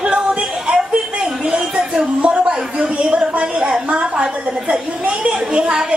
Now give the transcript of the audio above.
Clothing, everything related to motorbikes, you'll be able to find it at Ma Private Limited. You name it, we have it.